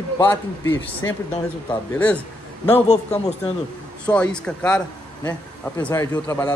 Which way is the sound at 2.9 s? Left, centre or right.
Left.